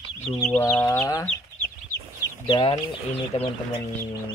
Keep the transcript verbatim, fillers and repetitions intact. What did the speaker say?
Dua, dan ini teman-teman.